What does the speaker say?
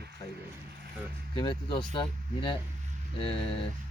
Kayboldu. Evet. Kıymetli dostlar, yine.